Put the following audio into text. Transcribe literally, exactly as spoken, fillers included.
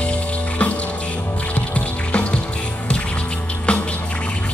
(no speech)